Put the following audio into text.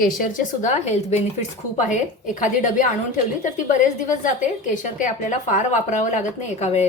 केशरचे सुद्धा health benefits खूप आहेत. एखादी डबी आणून ठेवली तर ती बरेच दिवस जाते. केशर काही आपल्याला फार वापरावं लागत नाही एका वेळेला.